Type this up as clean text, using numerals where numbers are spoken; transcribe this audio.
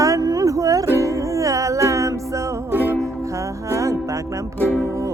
นหัวเรือลามโซ ข้างปากน้ำโพ